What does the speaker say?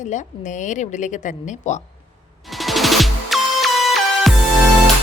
ഇല്ല, നേരെ ഇവിടേക്ക് തന്നെ പോവാം.